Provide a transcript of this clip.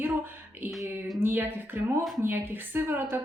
І ніяких кремов, ніяких сивороток.